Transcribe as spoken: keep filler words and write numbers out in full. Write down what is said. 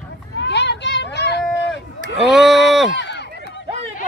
Get him, get him, get him. Oh.